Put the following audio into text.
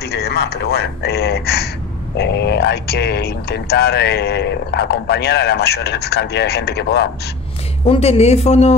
Y demás, pero bueno, hay que intentar acompañar a la mayor cantidad de gente que podamos. Un teléfono.